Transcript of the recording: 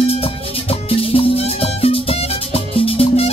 (no speech)